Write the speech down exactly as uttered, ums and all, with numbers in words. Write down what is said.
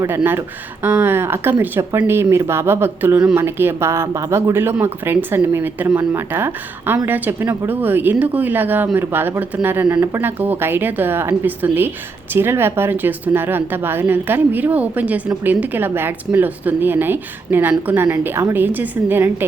అన్నారు, అక్క మీరు చెప్పండి, మీరు బాబా భక్తులను, మనకి బా బాబా గుడిలో మాకు ఫ్రెండ్స్ అండి మేమిద్దరం అనమాట. ఆవిడ చెప్పినప్పుడు ఎందుకు ఇలాగా మీరు బాధపడుతున్నారని అన్నప్పుడు నాకు ఒక ఐడియా అనిపిస్తుంది. చీరల వ్యాపారం చేస్తున్నారు, అంతా బాగానే ఉంది, కానీ బీరువా ఓపెన్ చేసినప్పుడు ఎందుకు ఇలా బ్యాడ్ స్మెల్ వస్తుంది అని నేను అనుకున్నానండి. ఆవిడ ఏం చేసింది అని అంటే.